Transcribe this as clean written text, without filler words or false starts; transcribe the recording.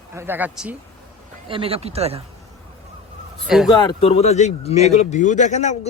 আমি দেখাচ্ছি, এই মেকআপ কিটটা দেখা। সুগার তোর বোধহয় যে মেয়েগুলো ভিউ দেখে না।